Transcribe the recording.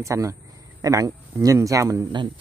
Xanh rồi. Mấy bạn nhìn sao mình.